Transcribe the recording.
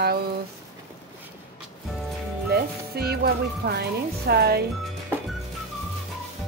Let's see what we find inside.